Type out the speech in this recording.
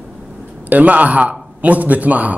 Ma aha muhbit, ma aha.